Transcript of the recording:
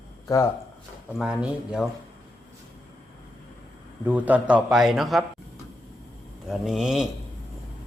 ก็ประมาณนี้เดี๋ยว ดูตอนต่อไปเนาะครับ ตอนนี้